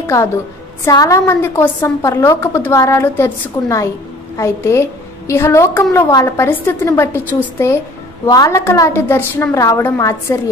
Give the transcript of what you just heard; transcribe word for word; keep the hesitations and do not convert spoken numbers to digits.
కాదు, చాలా మంది కోసం పరలోకపు ద్వారాలు తెరుచుకున్నాయి. అయితే ఇహలోకంలో వాళ్ళ పరిస్థితిని బట్టి చూస్తే వాళ్ళకలాంటి దర్శనం రావడం ఆశ్చర్యం.